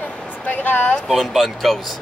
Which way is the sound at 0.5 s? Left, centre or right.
Left.